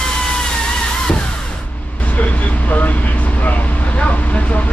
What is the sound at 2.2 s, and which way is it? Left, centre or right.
Vehicle, left.